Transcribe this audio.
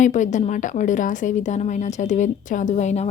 అయిపోద్ది అనమాట. వాడు రాసే విధానమైనా, చదివే చదువైనా.